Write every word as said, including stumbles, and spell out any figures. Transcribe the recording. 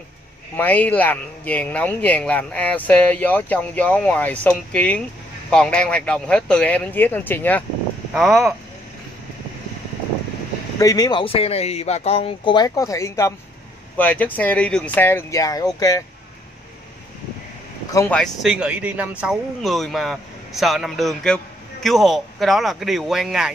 Máy lạnh, dèn nóng, dèn lạnh, a xê, gió trong, gió ngoài, sông kiến còn đang hoạt động hết từ E đến Z anh chị nha. Đó. Đi mấy mẫu xe này thì bà con cô bác có thể yên tâm về chiếc xe đi đường xa đường dài ok. Không phải suy nghĩ đi năm sáu người mà sợ nằm đường kêu cứu hộ, cái đó là cái điều quan ngại.